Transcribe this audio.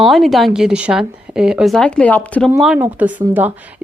Aniden gelişen özellikle yaptırımlar noktasında.